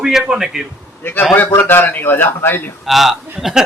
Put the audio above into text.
એ કોને કર્યું? એક કોઈ થોડા ડારે નીકળ્યા, જાઓ નાઈ લ્યો. હા.